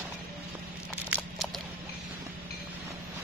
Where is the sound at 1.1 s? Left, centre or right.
Centre.